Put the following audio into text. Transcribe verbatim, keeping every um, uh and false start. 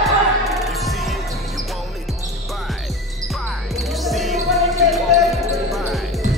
You see it, you want it, buy it. You see it, you want it, buy it.